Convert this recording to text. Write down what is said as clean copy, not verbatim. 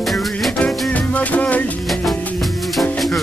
Yuiteti makai.